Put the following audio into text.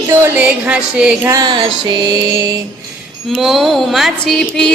দোলে ঘাসে ঘাসে, মৌমাছি।